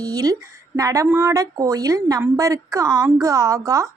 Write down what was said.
யில் நடமாடக் கோயில் நம்பருக்கு ஆங்கு ஆகா.